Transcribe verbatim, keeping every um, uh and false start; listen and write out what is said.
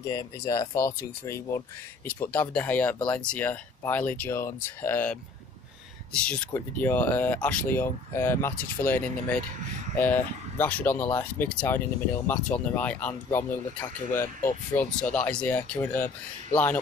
Game is a four two three one. He's put David De Gea, Valencia, Bailey Jones. Um, this is just a quick video. Uh, Ashley Young, uh, Matic, Fellaini in the mid, uh, Rashford on the left, Mkhitaryan in the middle, Mata on the right, and Romelu Lukaku um, up front. So that is the uh, current um, lineup.